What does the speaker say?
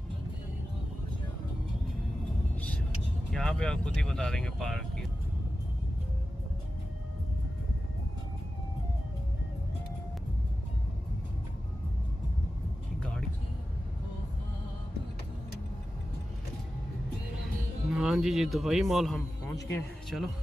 यहाँ पे आप खुद ही बता देंगे पार्क की। गाड़ी। हाँ जी, दुबई मॉल हम पहुँच गए। चलो।